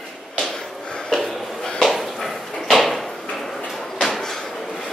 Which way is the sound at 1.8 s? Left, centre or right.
Centre.